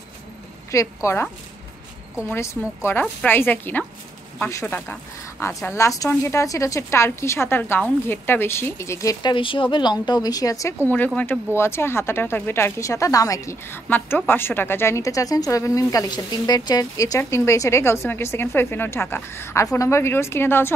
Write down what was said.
Crepe করা, কোমরে smoke করা, প্রাইস একই না, 500 টাকা। আচ্ছা, লাস্ট ওয়ান যেটা আছে এটা হচ্ছে টার্কি হাতার গাউন, ঘেরটা বেশি, এই যে ঘেরটা বেশি হবে, লংটাও বেশি আছে, কোমরে এরকম একটা বো আছে, আর হাতাটাও থাকবে টার্কি হাতা, দাম একই মাত্র 500 টাকা। যাই নিতে চাচ্ছেন চলে যাবেন মিম collection, 3/4 HR, 3/HR A, Gausia market second floor, FNO Dhaka. R phone number videos কিনে দেওয়া আছে।